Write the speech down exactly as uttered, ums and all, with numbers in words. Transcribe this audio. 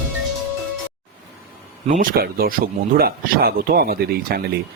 নমস্কার দর্শক বন্ধুরা, স্বাগত আমাদের এই চ্যানেলে।